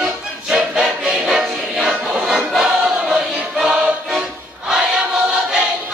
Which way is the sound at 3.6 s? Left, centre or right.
Centre.